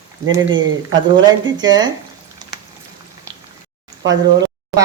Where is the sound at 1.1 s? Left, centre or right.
Centre.